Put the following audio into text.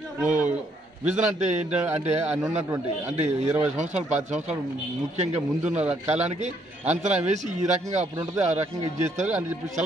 Vision అంటే ఏంటంటే ఆయన ఉన్నటువంటి అంటే 20 సంవత్సరాలు 10 సంవత్సరాలు ముఖ్యంగా ముందున్న కాలానికి అంచనా వేసి ఈ రకంగా అప్పుడు ఉంటుంది, ఆ రకంగా ఇది చేస్తారు అని చెప్పి.